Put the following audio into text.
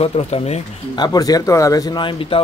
Nosotros también. Ah, por cierto, a ver si nos ha invitado.